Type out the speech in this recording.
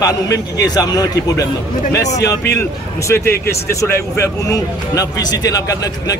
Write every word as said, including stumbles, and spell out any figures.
Pas nous-mêmes qui avons zam qui problème non. Merci en pile. Nous souhaitons que Cité Soleil ouvert pour nous, nous visiter, nous regarder.